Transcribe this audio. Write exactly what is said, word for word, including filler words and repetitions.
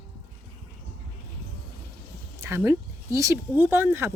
다음은 이십오 번 화분.